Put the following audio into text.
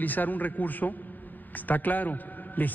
Utilizar un recurso, está claro,